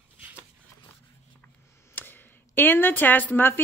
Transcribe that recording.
In the test, Muffy